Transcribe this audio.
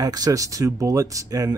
Access to bullets and